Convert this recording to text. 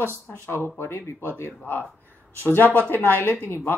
অবস্থা সহ পরে বিপদের ভার। সোজা পথে না এলে তিনি।